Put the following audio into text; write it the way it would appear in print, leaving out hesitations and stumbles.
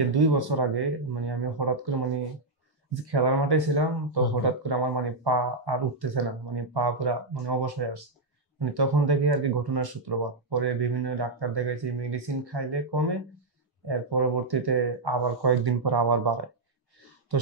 2 বছর আগে মানে আমি হঠাৎ করে মানে খেলার মাঠে ছিলাম, তো হঠাৎ করে আমার মানে পা আর উঠতেছে না, মানে পা পুরা মানে অবশ হয়ে আসছে। মানে তখন থেকে আর কি ঘটনার সূত্রপাত। পরে বিভিন্ন ডাক্তার দেখাইছি, মেডিসিন খাইলে কমে, এর পরবর্তীতে আবার কয়েকদিন পর আবার বাড়ে। তো।